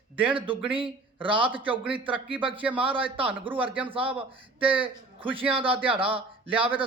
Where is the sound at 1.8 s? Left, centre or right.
Centre.